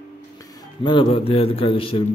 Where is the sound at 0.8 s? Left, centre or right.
Left.